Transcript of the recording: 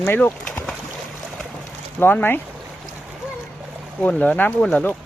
ไหมลูก ร้อนไหม อุ่นเหรอ น้ำอุ่นเหรอลูก?